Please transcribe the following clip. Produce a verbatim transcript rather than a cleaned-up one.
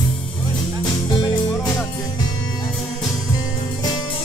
Mene corona.